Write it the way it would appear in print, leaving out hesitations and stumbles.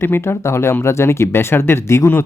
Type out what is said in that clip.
Centimetre. তাহলে আমরা জানি কি ব্যাসার্ধের দ্বিগুণ।